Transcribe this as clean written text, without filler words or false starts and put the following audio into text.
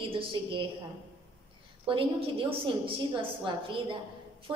De guerra. Porém, o que deu sentido à sua vida foi